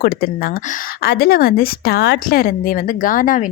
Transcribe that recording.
கொடுத்துருந்தாங்க. அதில் வந்து ஸ்டார்ட்ல இருந்தே வந்து கானா.